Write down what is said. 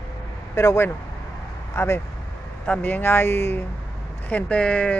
Pero bueno, a ver, también hay gente.